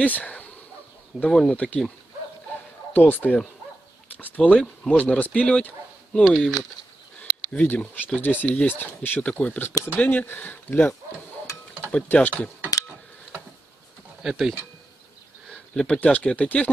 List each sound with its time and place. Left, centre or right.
0.0 s speech: centre
2.9 s speech: left
6.2 s speech: centre
7.5 s speech: left
14.2 s speech: centre
15.7 s speech: centre